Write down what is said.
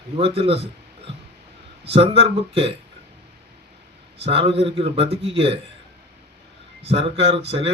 ಇವತ್ತಿನ ಸಂದರ್ಭಕ್ಕೆ, ಸಾರ್ವಜನಿಕರ ಬದುಕಿಗೆ ಸರ್ಕಾರಕ್ಕೆ ಸಲಹೆ.